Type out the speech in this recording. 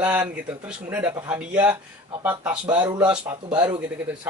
gitu. Terus kemudian dapat hadiah apa, tas baru lah, sepatu baru gitu-gitu.